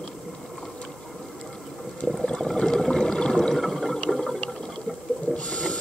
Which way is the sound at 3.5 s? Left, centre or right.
Centre.